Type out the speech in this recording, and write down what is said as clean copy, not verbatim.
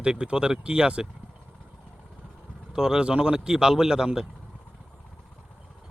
দেখবি তোদের কি আছে, তোর জনগণে কি বাল বললা দাম দেয়।